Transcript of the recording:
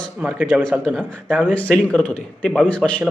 Market ज्यावेळेस चालतं ना, त्यावेळेस सेलिंग करत होते. ते 22,500ला.